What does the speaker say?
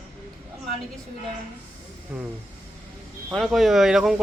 মালিকের সুবিধা হবে না। হুম, অনেক ওই এরকম।